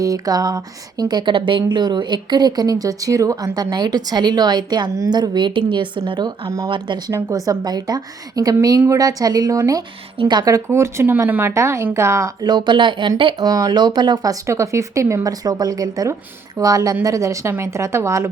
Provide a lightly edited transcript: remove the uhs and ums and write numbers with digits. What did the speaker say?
ఇంకా ఇక్కడ బెంగళూరు, ఎక్కడెక్కడి నుంచి వచ్చిర్రు. అంత నైట్ చలిలో అయితే అందరూ వెయిటింగ్ చేస్తున్నారు అమ్మవారి దర్శనం కోసం బయట. ఇంకా మేము కూడా చలిలోనే ఇంకా అక్కడ కూర్చున్నాం అనమాట. ఇంకా లోపల అంటే లోపల ఫస్ట్ ఒక 50 మెంబర్స్ లోపలికి వెళ్తారు. వాళ్ళందరూ దర్శనం అయిన తర్వాత వాళ్ళు.